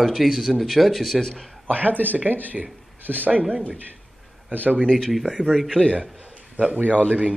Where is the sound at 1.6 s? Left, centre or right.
Right.